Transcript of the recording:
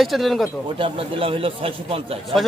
সাইজটা দিলেন কত? ওটা আপনার দিলাম হলো 650।